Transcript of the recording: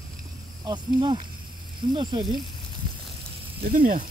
Aslında şunu da söyleyeyim. Dedim ya.